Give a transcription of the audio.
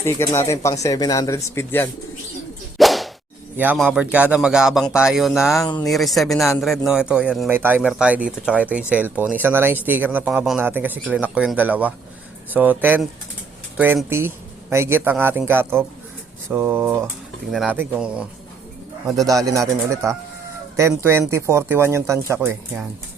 Sticker natin pang 700 speed yan. Yeah, mga birdkada, mag-aabang tayo ng nearest 700, no? Ito, yan, may timer tayo dito, tsaka ito yung cellphone. Isa na lang yung sticker na pangabang natin kasi klinak ko yung dalawa. So, 10:20, mahigit ang ating cut-off. So, tingnan natin kung madadali natin ulit, ha. 10:20:41 yung tansya ko, eh. Yan.